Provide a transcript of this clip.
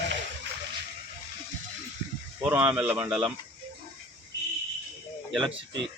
పోరుమామిళ్ల మండలం ఎలక్ట్రిసిటీ.